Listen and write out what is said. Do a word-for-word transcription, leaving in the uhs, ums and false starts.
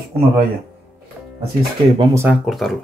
Una raya. Así es que vamos a cortarlo.